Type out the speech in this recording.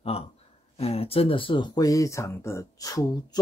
啊，真的是非常的粗壮。